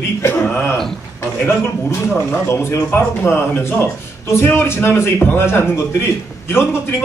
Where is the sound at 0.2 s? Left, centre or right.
Left.